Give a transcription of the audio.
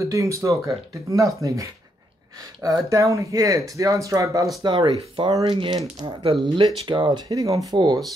The Doomstalker did nothing. Down here to the Ironstride Ballistarii, firing in at the Lich Guard, hitting on 4s.